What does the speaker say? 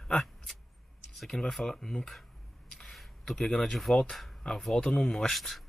Ah, isso aqui não vai falar nunca. Tô pegando a de volta. A volta não mostra.